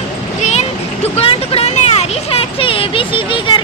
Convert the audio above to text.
Train टुकड़ों टुकड़ों में आ रही है शायद से ABCD।